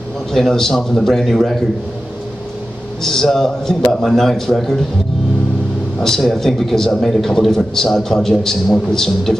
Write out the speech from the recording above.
I want to play another song from the brand new record. This is, I think, about my ninth record. I say I think because I've made a couple different side projects and worked with some different